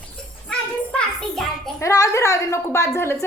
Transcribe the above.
अजून पार्टी जाते. राहू दे, राहू दे, नको, बाद झालं. चल.